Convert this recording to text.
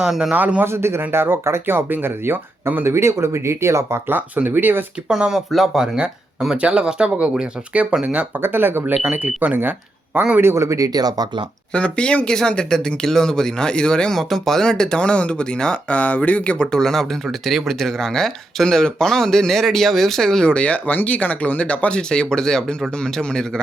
அந்த 4 மாதத்துக்கு 2000 ரூபா கிடைக்கும் அப்படிங்கிறதையும் நம்ம இந்த வீடியோக்குள்ளே போய் டீட்டெயிலாக பார்க்கலாம். ஸோ இந்த வீடியோவை ஸ்கிப் பண்ணாமல் ஃபுல்லாக பாருங்கள். நம்ம சேனலை ஃபஸ்ட்டாக பார்க்கக்கூடிய சப்ஸ்கிரைப் பண்ணுங்கள், பக்கத்தில் இருக்க பெல் ஐக்கானை கிளிக் பண்ணுங்கள். வாங்க வீடியோக்குள்ளே போய் டீட்டெயிலாக பார்க்கலாம். ஸோ இந்த பிஎம் கிசான் திட்டத்தின் கீழே வந்து பார்த்திங்கன்னா இதுவரையும் மொத்தம் 18 தவணை வந்து பார்த்திங்கன்னா விடுவிக்கப்பட்டுள்ளன அப்படின்னு சொல்லிட்டு தெரியப்படுத்தியிருக்கிறாங்க. ஸோ இந்த பணம் வந்து நேரடியாக விவசாயிகளுடைய வங்கி கணக்கில் வந்து டெபாசிட் செய்யப்படுது அப்படின்னு சொல்லிட்டு மென்ஷன் பண்ணியிருக்கிறாங்க.